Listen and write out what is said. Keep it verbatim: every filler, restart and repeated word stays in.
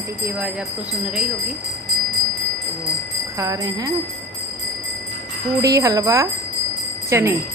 की आवाज़ आपको सुन रही होगी। तो वो खा रहे हैं पूड़ी हलवा चने।